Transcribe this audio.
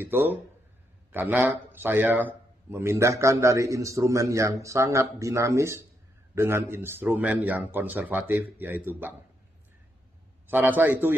Karena saya memindahkan dari instrumen yang sangat dinamis dengan instrumen yang konservatif, yaitu bank. Saya rasa itu.